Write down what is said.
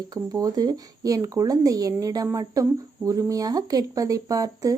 போது என் குழந்தை என்னிடம் மட்டும் உரிமையாக கேட்பதை பார்த்து.